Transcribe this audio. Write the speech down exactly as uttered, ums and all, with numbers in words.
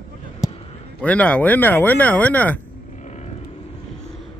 Buena, buena, buena, buena.